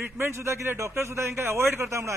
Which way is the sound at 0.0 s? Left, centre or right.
Right.